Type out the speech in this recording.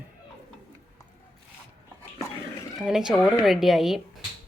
അങ്ങനെ ചോറ് റെഡിയായി.